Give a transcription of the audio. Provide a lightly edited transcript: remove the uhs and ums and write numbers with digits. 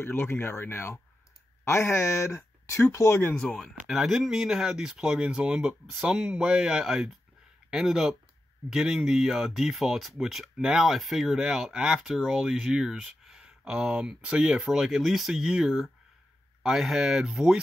What you're looking at right now. I had two plugins on, and I didn't mean to have these plugins on, but some way I ended up getting the defaults, which now I figured out after all these years. So yeah, for like at least a year, I had